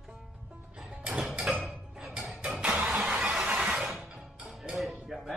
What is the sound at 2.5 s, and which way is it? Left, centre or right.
Engine starting, right.